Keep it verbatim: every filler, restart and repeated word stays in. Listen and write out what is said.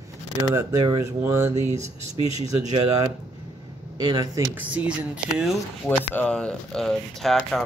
You know that there is one of these species of Jedi in, I think, season two with uh, uh, Attack on.